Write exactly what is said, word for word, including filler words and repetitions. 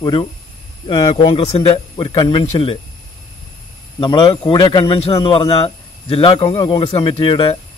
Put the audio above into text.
ഒരു കോൺഗ്രസിൻ്റെ ഒരു കൺവെൻഷനിൽ നമ്മൾ കൂടിയ കൺവെൻഷൻ എന്ന് പറഞ്ഞാൽ ജില്ലാ കോൺഗ്രസ് കമ്മിറ്റിയുടെ.